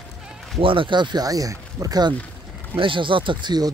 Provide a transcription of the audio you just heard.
Waana kaa fiican yahay markaan meeshaasaa tagtay oo.